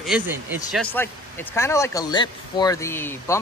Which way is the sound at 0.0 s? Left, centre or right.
Centre.